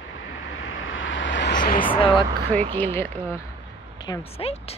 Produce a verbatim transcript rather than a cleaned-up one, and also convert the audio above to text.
So this is our quirky little campsite.